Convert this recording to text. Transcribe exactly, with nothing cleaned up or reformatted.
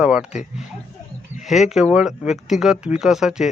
वाढते. हे केवळ व्यक्तिगत विकासाचे.